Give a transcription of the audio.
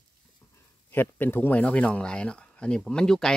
เฮ็ดเป็นถุงไว้เนาะพี่น้องหลายเนาะ อันนี้มันอยู่ไกล